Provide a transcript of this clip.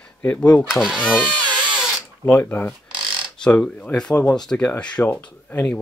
It will come out like that. So if I wants to get a shot anywhere.